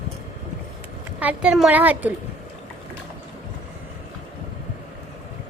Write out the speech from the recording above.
அடுத்தது மிளகாத்தூள்.